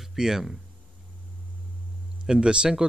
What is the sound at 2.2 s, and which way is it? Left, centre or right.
Speech, right.